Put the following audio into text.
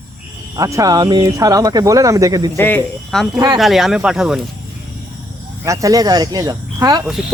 আচ্ছা, আমি স্যার আমাকে বলেন, আমি দেখে দিচ্ছি। দে, আমি কি গালি আমি পাঠাবো নি। আচ্ছা, নিয়ে যাও, নিয়ে যাও। হ্যাঁ। ওষুধ।